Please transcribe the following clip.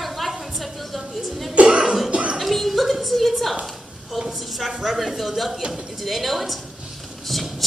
Life inside Philadelphia is never even know it. I mean, look at the city itself. Hopelessly trapped forever in Philadelphia, and do they know it?